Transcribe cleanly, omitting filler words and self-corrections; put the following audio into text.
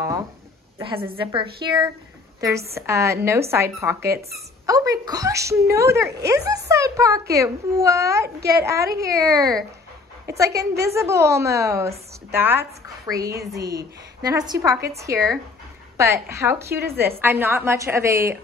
It has a zipper here. There's no side pockets. Oh my gosh, no, there is a side pocket. What? Get out of here. It's like invisible almost. That's crazy. And then it has two pockets here. But how cute is this? I'm not much of a